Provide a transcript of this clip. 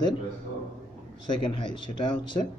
Second high, সেটা হচ্ছে।